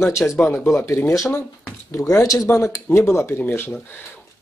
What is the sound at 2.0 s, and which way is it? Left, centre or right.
Speech, left.